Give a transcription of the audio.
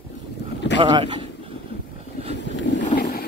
All right.